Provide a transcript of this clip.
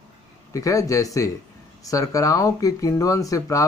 ठीक है, जैसे शर्कराओं के किण्वन से प्राप्त।